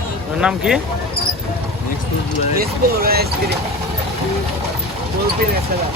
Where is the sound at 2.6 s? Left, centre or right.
Right.